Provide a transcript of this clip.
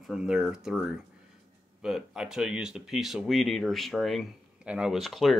From there through. But I used a piece of Weedeater string and I was clear.